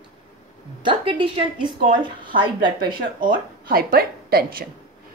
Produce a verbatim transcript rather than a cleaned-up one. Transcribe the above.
The condition is called high blood pressure or hypertension.